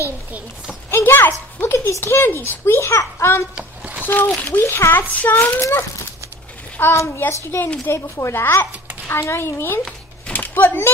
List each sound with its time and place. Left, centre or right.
0.8 s a sound: left
1.9 s a child's voice: left
4.0 s a child's voice: left
4.7 s a child's voice: left
5.1 s a child's voice: left
5.6 s a child's voice: left
10.3 s a sound: left